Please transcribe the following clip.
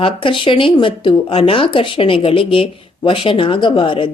ಆಕರ್ಷಣೆ ಮತ್ತು ಅನಾಕರ್ಷಣೆಗಳಿಗೆ ವಶನಾಗಬಾರದು.